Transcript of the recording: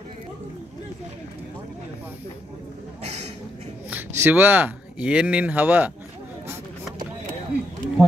ಶಿವ, ಏನ್ ನಿನ್ ಹವಾ.